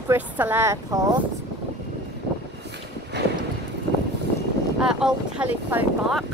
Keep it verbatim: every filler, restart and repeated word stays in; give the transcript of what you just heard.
Bristol Airport. Uh, old telephone box.